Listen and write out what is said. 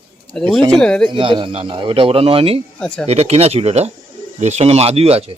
আচ্ছা, উড়িয়েছিলেন? না না না না, ওটা ওড়ানো হয়নি। আচ্ছা। এটা কেনা ছিল, এটা এর সঙ্গে মাদিও আছে।